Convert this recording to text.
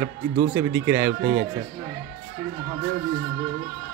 दूर से भी दिख रहा है उतना ही अच्छा। श्री महादेव जी हैं।